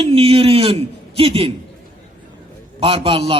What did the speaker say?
Yürüyün, gidin. Barbarlar.